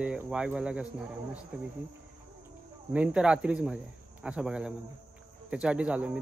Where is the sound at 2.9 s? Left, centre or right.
Centre.